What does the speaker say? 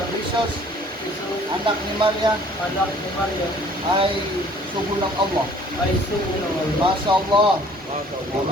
Jesus, anak ni Maria, Anak ni Maria, ay sugo ng Allah. Ay sugo ng Allah. Masya Allah.